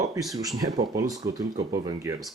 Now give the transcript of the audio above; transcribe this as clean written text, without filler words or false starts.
Opis już nie po polsku, tylko po węgiersku.